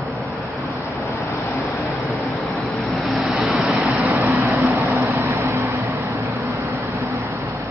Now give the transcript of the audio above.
(no speech)